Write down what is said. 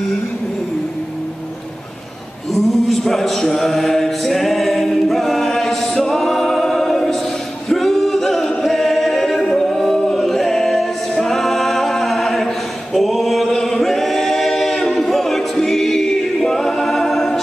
Whose bright stripes and bright stars through the perilous fight o'er the ramparts we watched.